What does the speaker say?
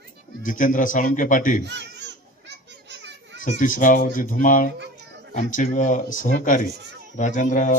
जितेंद्र साळुंके पाटील, सतीशरावजी धुमाळ, आमचे सहकारी राजेंद्र.